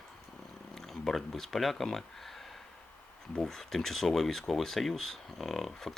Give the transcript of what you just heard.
Боротьби з поляками. Був тимчасовий військовий союз.